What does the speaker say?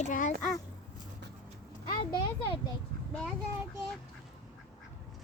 Biraz. Al. Al beyaz ördek. Beyaz ördek.